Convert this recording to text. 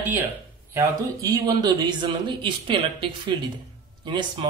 ಯಾವುದು ಈ ಒಂದು ರೀಜನ್ ಅಲ್ಲಿ ಇಷ್ಟು ಎಲೆಕ್ಟ್ರಿಕ್ ಫೀಲ್ಡ್ ಇದೆ in A small.